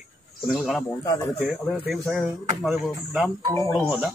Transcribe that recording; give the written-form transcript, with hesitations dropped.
നിങ്ങൾ കാണാൻ പോകുന്നത്. അത് ഫേമസ് ആയ ഡാം ഉള്ളതൊന്നുമല്ല.